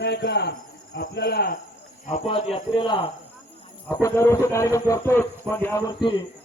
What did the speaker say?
एकदा आपल्याला आपण यात्रेला आपण दरवर्षी कार्यक्रम करतोच, पण यावर्षी.